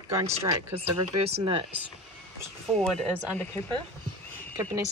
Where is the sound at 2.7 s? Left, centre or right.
Centre.